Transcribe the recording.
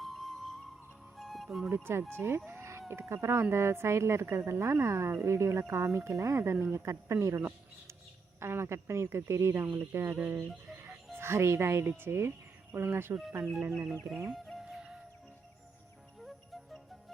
இப்போ முடிச்சாச்சு. இதுக்கப்புறம் அந்த சைடில் இருக்கிறதெல்லாம் நான் வீடியோவில் காமிக்கலை, அதை நீங்கள் கட் பண்ணிடணும். அதை நான் கட் பண்ணியிருக்கிறது தெரியுதா உங்களுக்கு? அது சாரி, இதாகிடுச்சு, ஒழுங்காக ஷூட் பண்ணலன்னு நினைக்கிறேன்.